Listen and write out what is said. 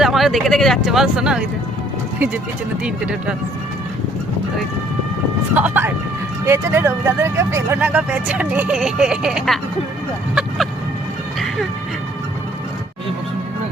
আমাকে দেখে দেখে যাচ্ছে বলছো না, ওই যে পিছনে তিনটে টোটো আসছে। ওই যে সবার পেছনে রবিদাদেরকে পেলো না গো পেছনে।